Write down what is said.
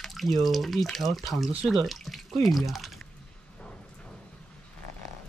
有一条躺着睡的桂鱼啊。